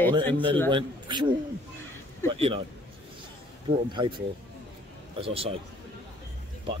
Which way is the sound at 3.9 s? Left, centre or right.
Centre.